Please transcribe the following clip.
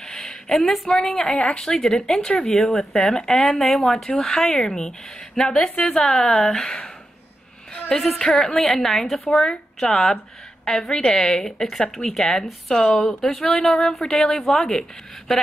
And this morning I actually did an interview with them and they want to hire me. Now this is currently a 9 to 4 job every day except weekends, so there's really no room for daily vlogging. But